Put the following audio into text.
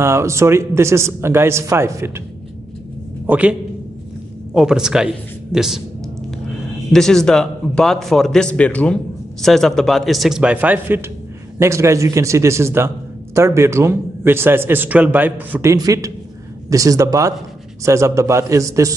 Sorry, this is guys 5 feet. Okay, open sky. This is the bath for this bedroom. Size of the bath is 6 by 5 feet. Next guys, you can see this is the third bedroom, which size is 12 by 14 feet. This is the bath. Size of the bath is this.